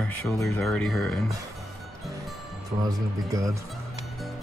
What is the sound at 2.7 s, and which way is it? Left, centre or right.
Speech, centre.